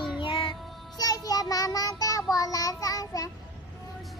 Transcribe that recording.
呀！谢谢妈妈带我来上学。